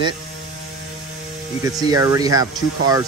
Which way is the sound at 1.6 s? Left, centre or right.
Centre.